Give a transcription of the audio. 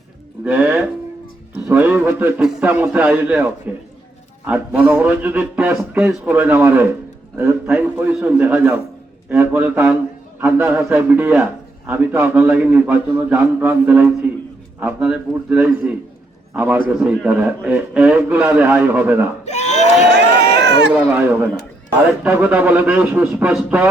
যে সহি মতে ঠিকঠাক মতে আইলে ওকে। আর মনে করুন যদি টেস্ট কেস করেন আমারে, তাই কইছেন দেখা যাও, এরপরে তান খান্দা খাসায় বিডিয়া আমি তো আপনার লাগে নির্বাচন জান প্রাণ দিলাইছি, আপনারে ভোট দিলাইছি, আমার কাছে এইগুলা রেহাই হবে না, এগুলা রেহাই হবে না। আরেকটা কথা বলে দেয় সুস্পষ্ট।